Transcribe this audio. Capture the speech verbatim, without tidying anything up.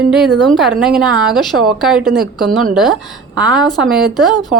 ചെയ്തതും കരുണ ഇങ്ങനെ ആകെ ഷോക്കായിട്ട് നിൽക്കുന്നുണ്ട്. ആ സമയത്ത് ഫോൺ.